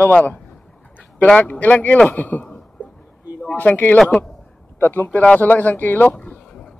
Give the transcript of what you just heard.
Mar? Ilang kilo? Isang kilo. Tatlong piraso lang, isang kilo.